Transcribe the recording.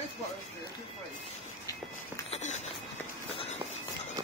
This one is very.